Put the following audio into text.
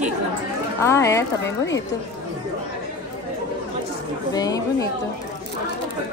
Ah, é, tá bem bonito. Bem bonito.